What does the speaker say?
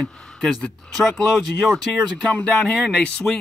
Because the truckloads of your tears are coming down here and they sweet.